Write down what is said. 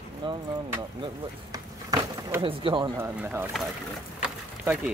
No, no, no. No, what is going on now, Tucky? Tucky.